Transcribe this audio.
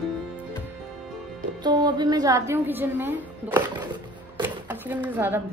तो अभी मैं जाती हूँ किचन में। एक्चुअली मुझे ज़्यादा।